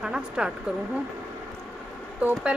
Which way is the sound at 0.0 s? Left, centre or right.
Centre.